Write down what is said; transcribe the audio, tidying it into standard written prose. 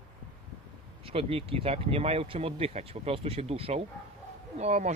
Szkodniki, tak, nie mają czym oddychać, po prostu się duszą. No, może.